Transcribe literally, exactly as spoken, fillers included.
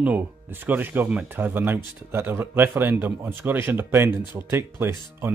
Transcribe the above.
Know, the Scottish Government have announced that a referendum on Scottish independence will take place on.